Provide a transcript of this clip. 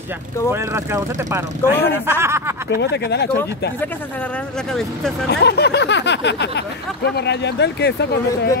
Ya. ¿Cómo? Con el rascador se te paro. ¿Cómo? ¿Cómo te queda la chollita? Dice que se agarra la cabecita sana. Como rayando el queso cuando te...